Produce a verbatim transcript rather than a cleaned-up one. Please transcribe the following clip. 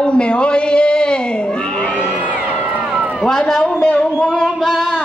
Wanaume oye! Wanaume unguruma!